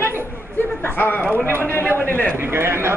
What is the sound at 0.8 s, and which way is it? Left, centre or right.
A man's voice, left.